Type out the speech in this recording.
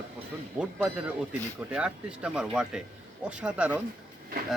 পোষণ বোর্ড বাজারের অতি নিকটে 38 নম্বর ওয়ার্ডে অসাধারণ।